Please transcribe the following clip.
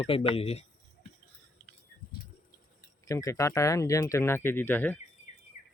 કઈ બાજુ છે, કેમ કે કાંટા ને જેમ તેમ નાખી દીધા છે.